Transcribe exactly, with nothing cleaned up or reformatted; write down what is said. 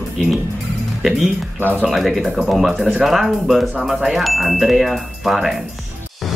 Ini. Jadi langsung aja kita ke pembahasannya sekarang bersama saya Andrea Farens.